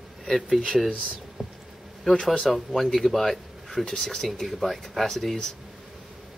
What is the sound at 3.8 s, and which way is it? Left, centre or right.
Speech, centre.